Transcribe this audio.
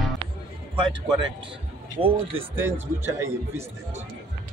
Quite correct. All the stands which I have visited.